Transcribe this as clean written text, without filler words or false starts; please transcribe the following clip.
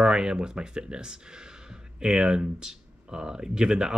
I am with my fitness. And given that